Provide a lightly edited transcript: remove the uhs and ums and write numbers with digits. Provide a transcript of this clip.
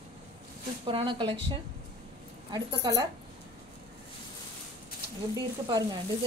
சூப்பரான கலெக்ஷன். அடுத்த கலர் எப்படி இருக்கு பாருங்க. டிசைன்.